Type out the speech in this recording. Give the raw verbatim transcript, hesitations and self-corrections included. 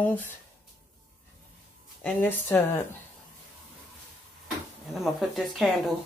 In this tub. And I'm gonna put this candle.